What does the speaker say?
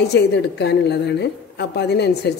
ചെയ്തെടുക്കാനുള്ളതാണ്. അപ്പോൾ അതിനനുസരിച്ച്.